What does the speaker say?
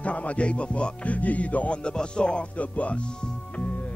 Time I gave a fuck. You either on the bus or off the bus. Yeah.